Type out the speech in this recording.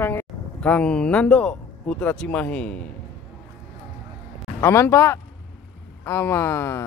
Kang Nando Putra Cimahi. Aman, Pak? Aman.